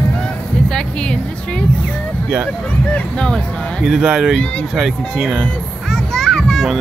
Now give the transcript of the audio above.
Is that Key Industries? Yeah. No, it's not. Either that or you try to Cantina. One.